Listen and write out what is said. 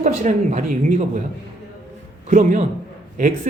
값이라는 말이 의미가 뭐야? 그러면 x.